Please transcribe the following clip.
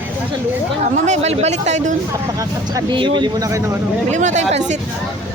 Sa loob. Ah, mamaya, balik tayo dun. Pakakatsaka bihon. Bili muna kayo ng ano. Bili muna tayong pansit.